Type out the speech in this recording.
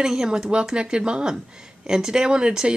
Him with Well Connected Mom. And today I wanted to tell you